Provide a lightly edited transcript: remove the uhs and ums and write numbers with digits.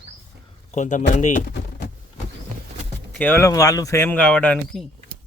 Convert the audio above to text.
కొంతమంది కేవలం వాళ్ళు ఫేమ్ కావడానికి.